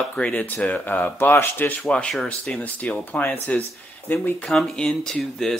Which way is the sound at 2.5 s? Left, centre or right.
Left.